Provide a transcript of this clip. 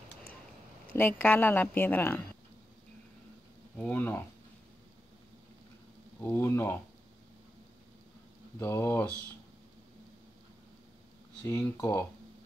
Le cala la piedra. 1, 1, 2, 5.